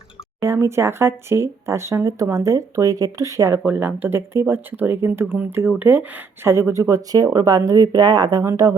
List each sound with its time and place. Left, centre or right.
0.4 s speech: right
3.7 s speech: right